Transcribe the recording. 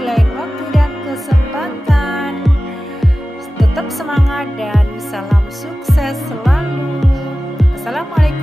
Lain waktu dan kesempatan. Tetap semangat dan salam sukses selalu. Assalamualaikum.